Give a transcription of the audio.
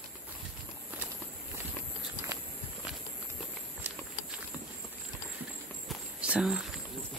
So.